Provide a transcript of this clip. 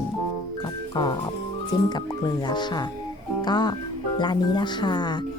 กรอบๆจิ้มกับเกลือค่ะ ก็ร้านนี้ราคา